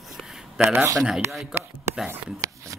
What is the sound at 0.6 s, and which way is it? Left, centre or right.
Speech, right.